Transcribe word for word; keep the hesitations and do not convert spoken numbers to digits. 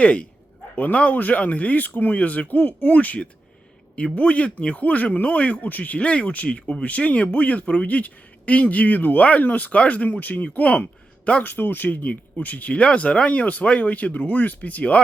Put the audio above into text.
Она уже английскому языку учит и будет не хуже многих учителей учить. Обучение будет проводить индивидуально с каждым учеником. Так что ученик, учителя, заранее осваивайте другую специальность.